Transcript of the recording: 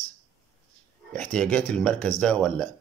احتياجات المركز ده ولا.